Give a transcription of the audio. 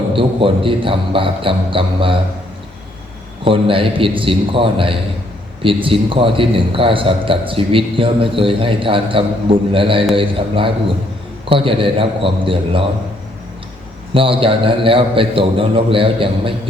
ทุกคนที่ทำบาปทำกรรมมา คนไหนผิดศีลข้อไหน ผิดศีลข้อที่หนึ่งฆ่าสัตว์ตัดชีวิตเยอะไม่เคยให้ทานทำบุญอะไรเลยทำร้ายผู้อื่นก็จะได้รับความเดือดร้อน นอกจากนั้นแล้วไปตกนรกแล้วยังไม่จ